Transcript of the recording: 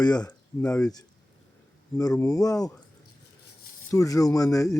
Я навіть нормував. Тут же в мене.